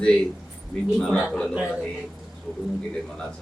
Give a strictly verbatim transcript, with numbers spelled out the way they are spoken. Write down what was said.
मी कुणाला कळलो नाही, सोडून गेले मलाच.